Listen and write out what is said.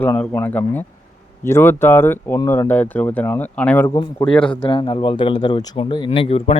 அனைவருக்கும் வணக்கம்ங்க. 26/1/2024 அனைவருக்கும் குடியரசு தின நல்வாழ்த்துக்களை தெரிவித்துக்கொண்டு இன்றைக்கி விற்பனை.